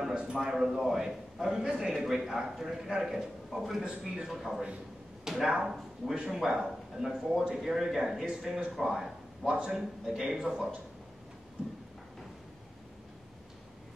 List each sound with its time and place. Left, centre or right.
0.1 s a man's voice: centre
6.1 s a man's voice: centre